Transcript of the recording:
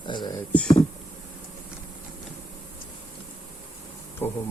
Evet. Tohum.